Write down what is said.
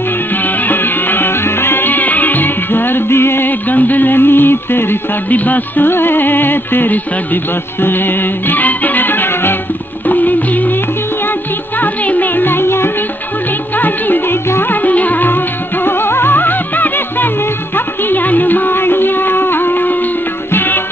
जहर दिए गंदले नी तेरी साडी बस ए, तेरी साडी बस ए। सुन दिल दियां चीकां वे मैं लाइयां नी, उड़ीकां जिंद जानियां, ओ तरसन अखियां नमाणियां।